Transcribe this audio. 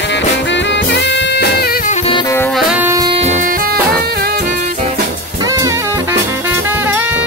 (no speech)